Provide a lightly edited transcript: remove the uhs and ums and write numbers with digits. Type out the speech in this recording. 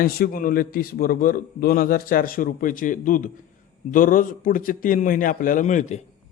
80 गुणिले 30 बरोबर 2400 रुपयेचे दूध दररोज पुढचे 3 महिने आपल्याला मिळते.